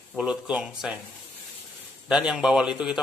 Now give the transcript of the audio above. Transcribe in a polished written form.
Belut gongseng. Dan yang bawal itu kita